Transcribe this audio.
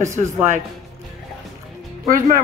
This is like, where's my